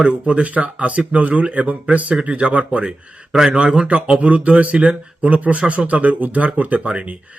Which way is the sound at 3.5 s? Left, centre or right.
Right.